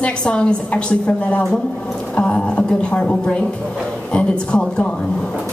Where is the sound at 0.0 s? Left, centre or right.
Centre.